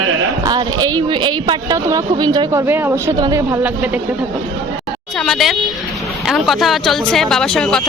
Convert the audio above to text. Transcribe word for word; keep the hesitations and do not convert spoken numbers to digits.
আর এই এই পার্টটাও তোমরা খুব এনজয় করবে, অবশ্যই তোমাদের ভালো লাগবে, দেখতে থাকো। আচ্ছা, আমাদের এখন কথা চলছে, বাবার সঙ্গে কথা।